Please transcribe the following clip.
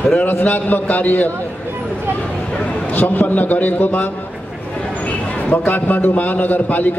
र रचनात्मक कार्य सम्पन्न गरेकोमा म काठमाडौँ महानगरपालिका।